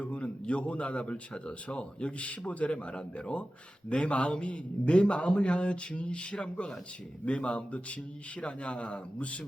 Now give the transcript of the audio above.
여호나답을 찾아서 여기 15절에 말한 대로 내 마음이 내 마음을 향하여 진실함과 같이 내 마음도 진실하냐.